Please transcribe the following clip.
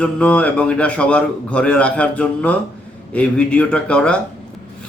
জন্য এবং এটা সবার ঘরে রাখার জন্য এই ভিডিওটা করা।